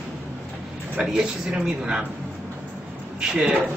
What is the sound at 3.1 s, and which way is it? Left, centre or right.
Speech, centre.